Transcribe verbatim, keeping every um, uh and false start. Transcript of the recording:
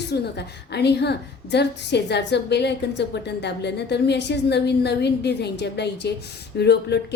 विसरू नका. आणि हां, जर शेजारचं बेल आयकनचं बटन दाबलं ना, तर मी असेच नवीन नवीन डिझाईनच्या ब्लाईजचे व्हिडिओ अपलोड.